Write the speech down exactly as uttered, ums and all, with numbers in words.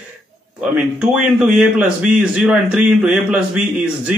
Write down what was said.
I mean two into A plus B is zero and three into A plus B is zero.